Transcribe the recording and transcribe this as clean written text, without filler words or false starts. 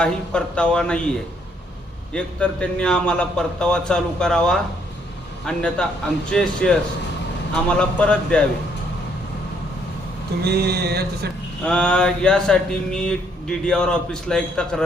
काही परतावा नाही आहे. एकतर त्यांनी आम्हाला परतावा चालू करावा, अन्यथा आमचे शेअर्स आम्हाला परत द्यावे. तुम्ही याच्यासाठी यासाठी मी DDR ऑफिसला एक तक्रार.